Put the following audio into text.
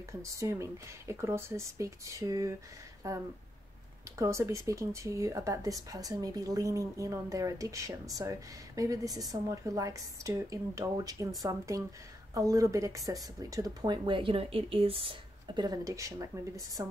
Consuming. It could also speak to, could also be speaking to you about this person maybe leaning in on their addiction. So maybe this is someone who likes to indulge in something a little bit excessively, to the point where, you know, it is a bit of an addiction. Like maybe this is someone